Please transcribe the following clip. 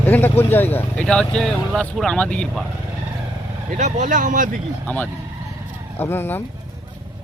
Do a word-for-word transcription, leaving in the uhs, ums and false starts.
এখানটা কোন জায়গা? এটা হচ্ছে উল্লাসপুর আমাদিগির পাড়। এটা বলে আমার দিকে। আমাদিগি। আপনার নাম?